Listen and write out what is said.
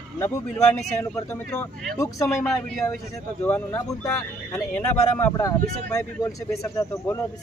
નભુ બિલવાડની channel ઉપર. તો મિત્રો, ટૂંક સમયમાં આ વિડીયો આવી જશે, તો જોવાનું ના ભૂલતા. અને એના બારામાં આપણા અભિષેકભાઈ બી બોલશે બે શબ્દ, તો બોલો.